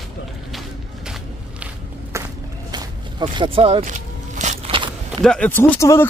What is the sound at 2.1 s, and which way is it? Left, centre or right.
Walk, centre.